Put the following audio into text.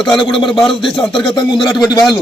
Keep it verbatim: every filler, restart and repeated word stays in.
తాను కూడా మన భారతదేశం అంతర్గతంగా ఉన్నటువంటి వాళ్ళు.